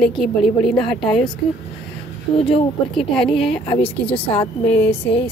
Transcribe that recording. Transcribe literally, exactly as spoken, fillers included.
कि बड़ी बड़ी ना हटाएं उसको। तो जो ऊपर की टहनी है, अब इसकी जो साथ में से।